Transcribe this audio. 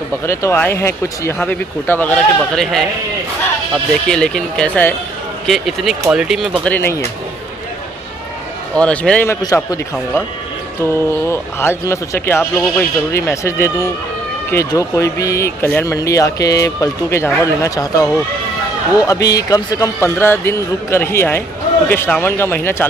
तो बकरे तो आए हैं कुछ, यहाँ पे भी कोटा वगैरह के बकरे हैं, अब देखिए, लेकिन कैसा है कि इतनी क्वालिटी में बकरे नहीं है। और अजमेरा ही मैं कुछ आपको दिखाऊंगा। तो आज मैं सोचा कि आप लोगों को एक ज़रूरी मैसेज दे दूं कि जो कोई भी कल्याण मंडी आके पलतू के जानवर लेना चाहता हो वो अभी कम से कम 15 दिन रुक कर ही आए, क्योंकि श्रावण का महीना चालू।